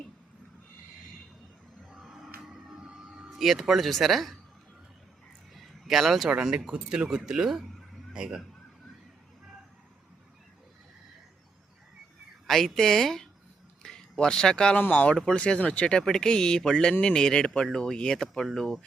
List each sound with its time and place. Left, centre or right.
1.9 s a sound: centre
3.2 s speech: centre
5.5 s a sound: centre
6.7 s speech: centre
12.5 s speech: centre
14.8 s speech: left
15.1 s speech: centre
15.4 s speech: left
15.9 s speech: centre